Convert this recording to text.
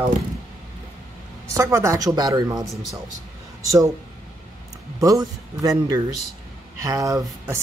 Let's talk about the actual battery mods themselves. So both vendors have a